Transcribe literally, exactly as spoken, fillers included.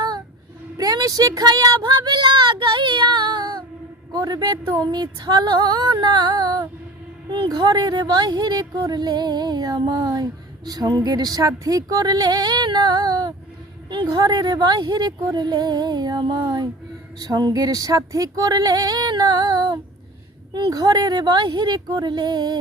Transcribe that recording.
প্রেম শিখাইয়া ভাবলা গাইয়া করবে তুমি ছলো না, ঘরের বাহিরে করলে আমায় সঙ্গের সাথী করলে না, ঘরের বাহিরে করলে আমায় সঙ্গের সাথী করলে না, ঘরের বাহিরে করলে।